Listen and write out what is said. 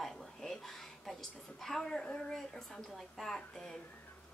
Well, hey, if I just put some powder over it or something like that, then